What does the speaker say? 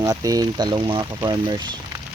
Ating talong, mga ka-farmers.